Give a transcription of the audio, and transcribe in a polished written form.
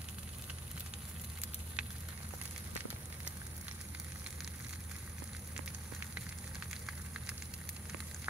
(no speech)